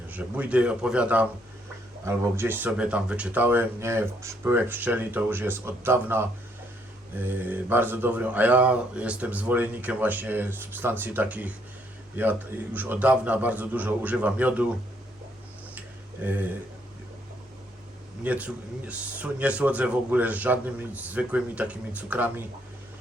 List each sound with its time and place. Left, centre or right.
0.1 s a man's voice: centre
18.2 s a man's voice: centre